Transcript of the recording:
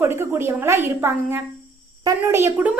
கொடுக்கக்கூடியவங்களா இருப்பாங்க. தன்னுடைய குடும்ப